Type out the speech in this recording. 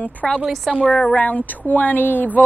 Probably somewhere around 20 volts.